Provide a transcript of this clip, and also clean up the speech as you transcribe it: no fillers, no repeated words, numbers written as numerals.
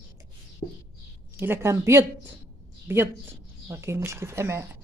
الا كان بيض بيض راه كاين مشكل في الأمعاء.